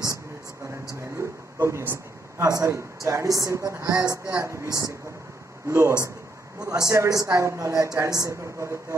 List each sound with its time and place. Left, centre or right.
1.0 s a sound: right
2.4 s a woman's voice: right
4.6 s a woman's voice: right
5.7 s a man's voice: right